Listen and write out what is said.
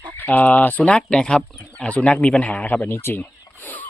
สุนัขนะครับสุนัขมีปัญหาครับอันนี้จริง